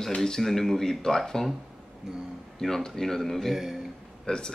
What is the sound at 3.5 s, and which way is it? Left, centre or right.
Speech, centre.